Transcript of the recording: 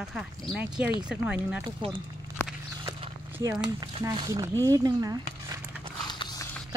ค่ะเดี๋ยวแม่เคี่ยวอีกสักหน่อยนึงนะทุกคน เคี่ยวให้น่ากินอีกนิดนึงนะ